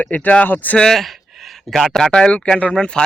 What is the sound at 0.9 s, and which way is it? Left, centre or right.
Speech, centre.